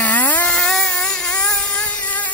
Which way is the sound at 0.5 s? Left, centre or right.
Centre.